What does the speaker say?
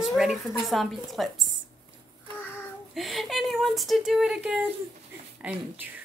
Ready for the zombie clips. And he wants to do it again. I'm